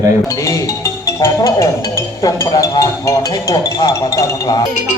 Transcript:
นี้ขอพระองค์จงประทานพรให้พวกข้าพระเจ้าทั้งหลาย